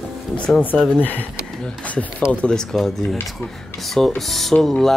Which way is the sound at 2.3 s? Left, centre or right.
Left.